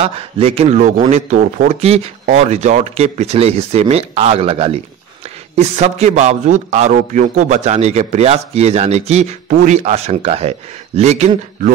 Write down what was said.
लेकिन लोगों ने तोड़फोड़ की और रिजॉर्ट के पिछले हिस्से में आग लगा ली। इस सब के बावजूद आरोपियों को बचाने के प्रयास किए जाने की पूरी आशंका है, लेकिन।